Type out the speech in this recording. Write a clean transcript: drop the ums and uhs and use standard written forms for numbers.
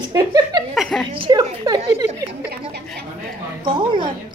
Cố lên.